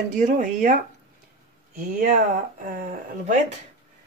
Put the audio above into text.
نديرو هي البيض.